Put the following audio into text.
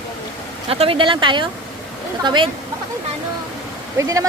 Tatawid na lang tayo? Tatawid? Baka kay ano. Pwede naman.